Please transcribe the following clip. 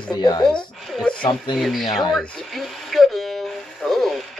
The eyes. It's something in the eyes.